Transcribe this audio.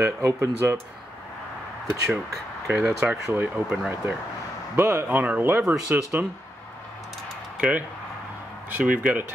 That opens up the choke. Okay, that's actually open right there. But on our lever system, okay, so we've got a